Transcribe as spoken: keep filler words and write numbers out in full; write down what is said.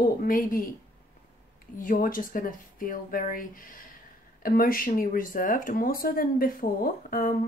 Or maybe you're just gonna feel very emotionally reserved, more so than before. Um,